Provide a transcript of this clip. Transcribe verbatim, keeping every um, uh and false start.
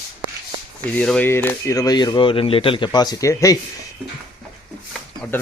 ఇది ఇరవై ఇరవై ఇరవై రెండు లీటర్ల కెపాసిటీ. హే. అడ్డర్.